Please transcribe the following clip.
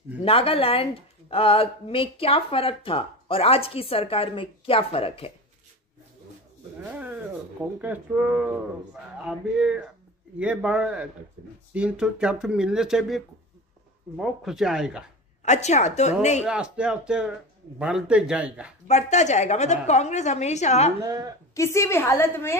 नागालैंड में क्या फर्क था और आज की सरकार में क्या फर्क है? कांग्रेस तो अभी ये बार 300-400 मिलने से भी बहुत खुशी आएगा। अच्छा, तो नहीं, आस्ते आस्ते बढ़ते जाएगा, बढ़ता जाएगा। मतलब कांग्रेस हमेशा किसी भी हालत में।